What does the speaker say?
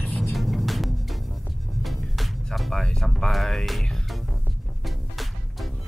Sampai, sampai.